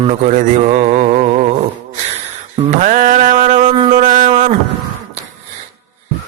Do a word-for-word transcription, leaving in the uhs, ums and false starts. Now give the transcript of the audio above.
করে দিব। ভাইয়ার আমার, বন্ধুরা আমার।